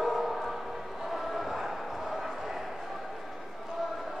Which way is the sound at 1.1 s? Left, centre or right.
Centre.